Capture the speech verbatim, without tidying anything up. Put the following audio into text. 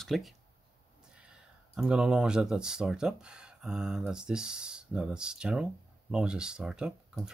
Click. I'm gonna launch that at startup. Uh, that's this, no, that's general. Launch as startup. Confirm.